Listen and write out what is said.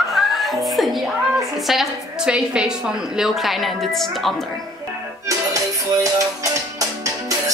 Yes! Het zijn echt twee faves van Lil Kleine en dit is de ander.